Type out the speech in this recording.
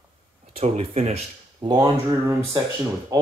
A totally finished laundry room section with